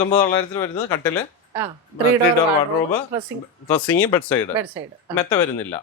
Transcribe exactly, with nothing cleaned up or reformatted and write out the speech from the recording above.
ഒമ്പത് തൊള്ളായിരത്തിൽ വരുന്നത് കട്ടില്, ആ three door wardrobe, dressing dressing, bed side. Bed side. മെത്ത വരുന്നില്ല.